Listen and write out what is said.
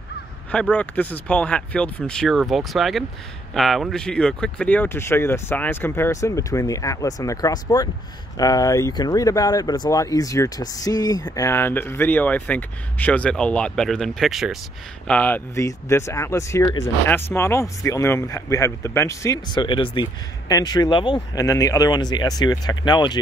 Hi Brooke, this is Paul Hatfield from Shearer Volkswagen. I wanted to shoot you a quick video to show you the size comparison between the Atlas and the Cross Sport. You can read about it, but it's a lot easier to see, and video, I think, shows it a lot better than pictures. This Atlas here is an S model. It's the only one we had with the bench seat, so it is the entry level, and then the other one is the SE with technology.